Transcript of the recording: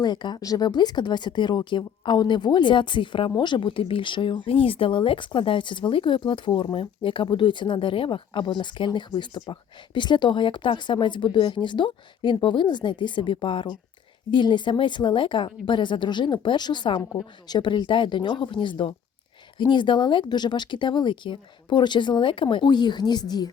Лелека живе близько 20 років, а у неволі ця цифра може бути більшою. Гнізда лелек складаються з великої платформи, яка будується на деревах або на скельних виступах. Після того, як птах-самець будує гніздо, він повинен знайти собі пару. Вільний самець лелека бере за дружину першу самку, що прилітає до нього в гніздо. Гнізда лелек дуже важкі та великі. Поруч із лелеками у їх гнізді.